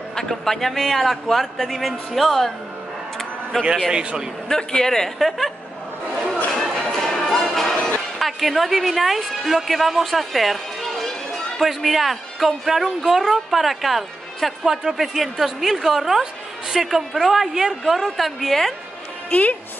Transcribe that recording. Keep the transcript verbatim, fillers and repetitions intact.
Acompáñame a la cuarta dimensión. No quiere. Quedas Ahí solita. No quiere. ¿A que no adivináis lo que vamos a hacer? Pues mirad, comprar un gorro para Carl. O sea, cuatrocientos mil gorros. Se compró ayer gorro también y